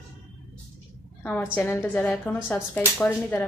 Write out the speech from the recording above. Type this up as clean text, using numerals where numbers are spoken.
আমার চ্যানেলটা যারা এখনও সাবস্ক্রাইব করেনি তারা